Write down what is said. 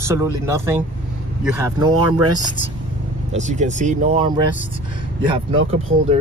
Absolutely nothing. You have no armrests. As you can see, no armrests. You have no cup holders.